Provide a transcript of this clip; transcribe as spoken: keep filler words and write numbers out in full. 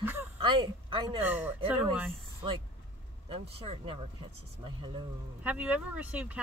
I I know. It So do I. always, like, I'm sure it never catches my hello. Have you ever received